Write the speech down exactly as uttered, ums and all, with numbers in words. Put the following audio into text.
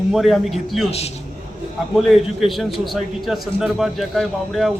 सोमवारी आम्ही घेतली होती. अकोले एज्युकेशन सोसायटीच्या संदर्भात ज्या काही बावड्या.